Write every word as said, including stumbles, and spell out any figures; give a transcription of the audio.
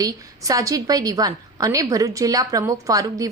સાજિદભાઈ દિવાન અને ભરૂચ જિલ્લા પ્રમુખ ફારૂક.